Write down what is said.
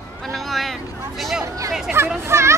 Meneng ae. Yuk, sik sik.